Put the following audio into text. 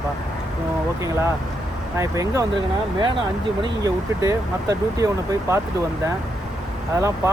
ஓகேங்களா? நான் இப்போ எங்கே வந்திருக்கேன்னா, மேடம் 5 மணிக்கு இங்கே விட்டுட்டு மற்ற டியூட்டியை ஒன்று போய் பார்த்துட்டு வந்தேன். அதெல்லாம்.